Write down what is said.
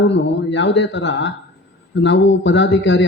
ಯಾವುದೇ ಥರ ನಾವು ಪದಾಧಿಕಾರಿ.